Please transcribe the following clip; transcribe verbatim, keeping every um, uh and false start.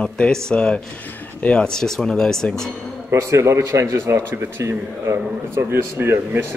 Not there. So, yeah, it's just one of those things. Rassie, a lot of changes now to the team. Um, it's obviously a message.